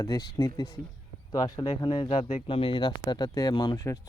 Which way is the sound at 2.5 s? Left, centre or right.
Left.